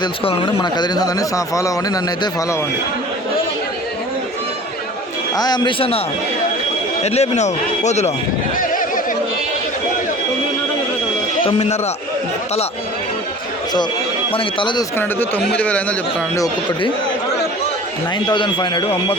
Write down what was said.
తెలుసుకోవాలనుకుంటే మన కదిరి సంతని ఫాలో అవ్వండి, నన్ను అయితే ఫాలో అవ్వండి. అమరీష్ అన్న, ఎట్లా చెప్పినావు పోతులో? 9.5 తల. సో మనకి తల చూసుకున్నట్టయితే 9,500 చెప్తున్నానండి ఒక్కొక్కటి. 9,500.